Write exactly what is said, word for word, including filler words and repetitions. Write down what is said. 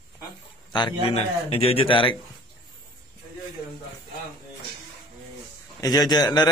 Tarik dina. Aja aja tarik. Aja aja.